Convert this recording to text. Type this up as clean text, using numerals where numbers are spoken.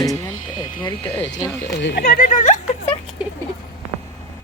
Tengah record eh, tengah record eh, tengah record eh. Aduh, aduh, aduh. Sakit.